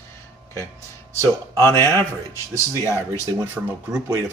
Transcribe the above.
Okay, so on average, this is the average. They went from a group weight of